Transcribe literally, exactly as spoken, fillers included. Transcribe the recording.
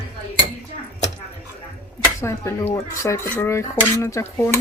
ใส่ไปโลดใส่ไปเลยคนนะจ๊ะคน